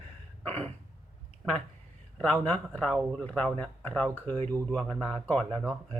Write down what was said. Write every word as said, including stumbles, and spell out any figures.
มา เรานะเราเราเนี่ยเราเคยดูดวงกันมาก่อนแล้วเนาะ